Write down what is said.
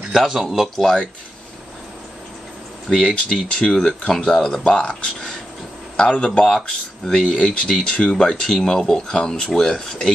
Doesn't look like the HD2 that comes out of the box. Out of the box, the HD2 by T-Mobile comes with